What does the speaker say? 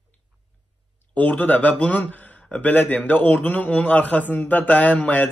Ordu da və bunun belə deyim də, ordunun onun arxasında dayanmayacağını.